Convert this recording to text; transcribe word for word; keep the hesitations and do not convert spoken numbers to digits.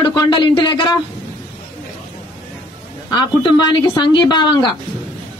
కొండల ఇంటి దగ్గర ఆ కుటుంబానికి సంఘీభావంగా.